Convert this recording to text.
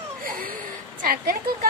చక్కని కుక్క.